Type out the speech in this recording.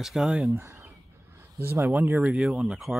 Guy, and this is my 1-year review on the